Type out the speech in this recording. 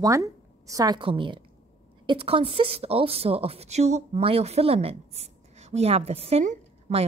One sarcomere. It consists also of two myofilaments. We have the thin